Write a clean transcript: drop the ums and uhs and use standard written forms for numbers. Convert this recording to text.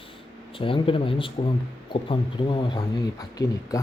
자, 양변에 마이너스 곱하면 부등호의 방향이 바뀌니까.